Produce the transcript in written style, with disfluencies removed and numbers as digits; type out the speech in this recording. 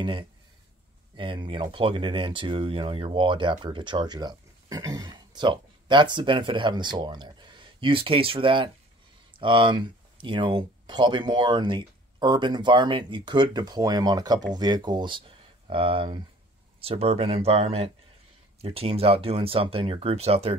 It and, you know, plugging it into, you know, your wall adapter to charge it up. So that's the benefit of having the solar on there. Use case for that, you know, probably more in the urban environment. You could deploy them on a couple vehicles. Suburban environment, your team's out doing something, your group's out there.